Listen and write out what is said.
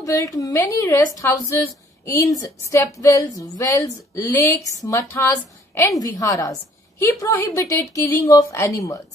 Built many rest houses, inns, stepwells, wells, lakes, mathas and viharas. He prohibited killing of animals.